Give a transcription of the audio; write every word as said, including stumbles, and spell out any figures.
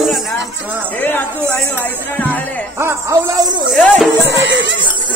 ఏ అద్దు ఆయన వయసులో ఆగలే. అవునవును.